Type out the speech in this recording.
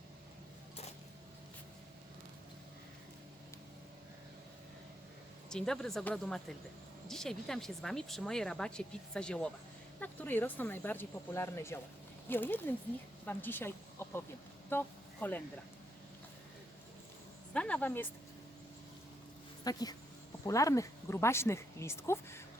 Dzień dobry z ogrodu Matyldy. Dzisiaj witam się z Wami przy mojej rabacie pizza ziołowa, na której rosną najbardziej popularne zioła. I o jednym z nich Wam dzisiaj opowiem. To kolendra. Znana Wam jest z takich popularnych, grubaśnych listków,